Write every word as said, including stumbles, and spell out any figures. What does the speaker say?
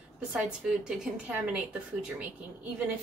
besides food to contaminate the food you're making, even if